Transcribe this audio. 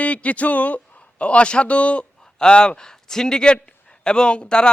কিছু অসাধু সিন্ডিকেট এবং তারা।